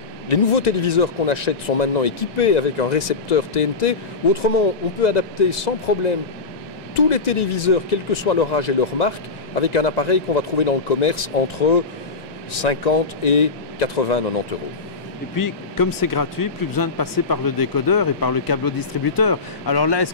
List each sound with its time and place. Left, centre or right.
0.3 s speech: left
15.3 s speech: left